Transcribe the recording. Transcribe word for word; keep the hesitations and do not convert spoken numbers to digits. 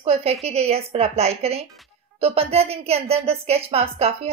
को affected areas पर apply करें तो पंद्रह दिन के अंदर अंदर स्ट्रेच मार्क्स काफी।